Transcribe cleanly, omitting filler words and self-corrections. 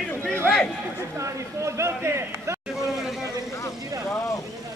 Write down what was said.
Hej!